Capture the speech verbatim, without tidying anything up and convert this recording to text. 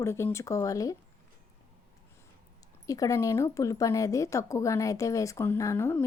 ఉడికించుకోవాలి. ఇక్కడ నేను పులుపు అనేది తక్కువగానే అయితే వేసుకుంటున్నాను.